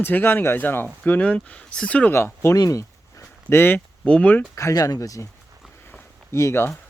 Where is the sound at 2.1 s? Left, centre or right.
Left.